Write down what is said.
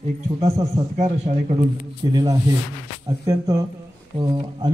एक छोटासा सत्कार शाळेकडून केलेला आहे. अत्यंत.